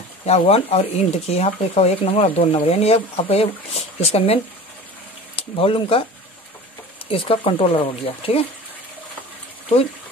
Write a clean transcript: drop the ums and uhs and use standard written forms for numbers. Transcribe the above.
यहाँ 1 और इन देखिए यहाँ पर लिखा हुआ 1 नंबर और 2 नंबर, यानी अब आप ये इसका मेन वॉल्यूम का इसका कंट्रोलर हो गया, ठीक है। तो।